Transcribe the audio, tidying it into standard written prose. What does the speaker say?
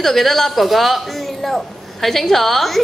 呢度幾多粒，哥哥？五六。睇清楚。